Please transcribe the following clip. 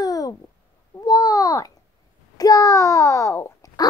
1, go!